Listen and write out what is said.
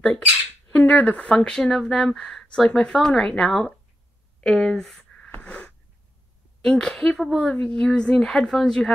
like hinder the function of them. So like my phone right now is incapable of using headphones. You